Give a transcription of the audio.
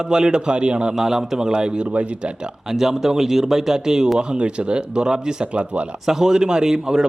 വാലയുടെ ഭാര്യയാണ് നാലാമത്തെ മകളായ വീർബായ്ജി ടാറ്റ. അഞ്ചാമത്തെ മകൾ ജീർബായ് ടാറ്റയെ വിവാഹം കഴിച്ചത് ദൊറാബ്ജി സക്ലാത്വാല. സഹോദരിമാരെയും അവരുടെ